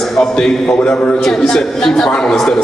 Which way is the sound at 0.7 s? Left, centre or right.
Centre.